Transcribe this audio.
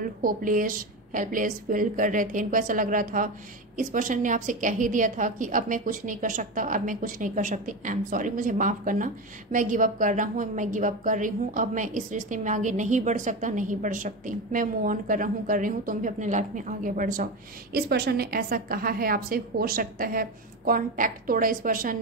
Hopeless, helpless feel कर रहे थे। इनको ऐसा लग रहा था, इस पर्सन ने आपसे कह ही दिया था कि अब मैं कुछ नहीं कर सकता, अब मैं कुछ नहीं कर सकती, I am sorry, मुझे माफ़ करना, मैं गिव अप कर रहा हूँ, मैं गिव अप कर रही हूँ, अब मैं इस रिश्ते में आगे नहीं बढ़ सकता, नहीं बढ़ सकती, मैं मूव ऑन कर रहा हूँ, कर रही हूँ, तुम भी अपने लाइफ में आगे बढ़ जाओ। इस पर्सन ने ऐसा कहा है आपसे। हो सकता है कॉन्टैक्ट तोड़ा इस पर्सन।